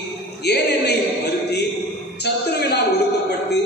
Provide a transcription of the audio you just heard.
ஏன் என்னை மறுத்தீர்? சத்துருவினால் ஒடுக்கப்பட்டு.